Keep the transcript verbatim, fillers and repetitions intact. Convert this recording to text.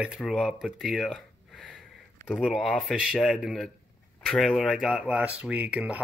I threw up with the, uh, the little office shed and the trailer I got last week and the